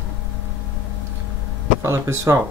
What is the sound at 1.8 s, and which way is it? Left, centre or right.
Speech, right.